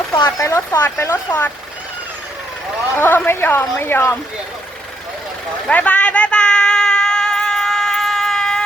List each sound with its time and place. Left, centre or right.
0.3 s speech: left
2.9 s speech: left
5.6 s a sound: centre